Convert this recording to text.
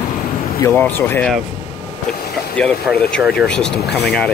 You'll also have the other part of the Charge Air system coming out of